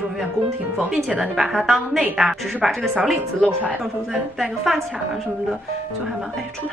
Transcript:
有点宫廷风，并且呢，你把它当内搭，只是把这个小领子露出来，到时候再带个发卡啊什么的，就还蛮哎出。